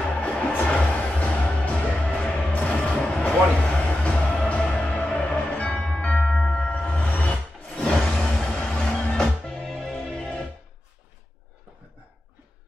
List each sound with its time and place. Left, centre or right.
0.2 s music: left
7.7 s a sound: centre
8.1 s music: centre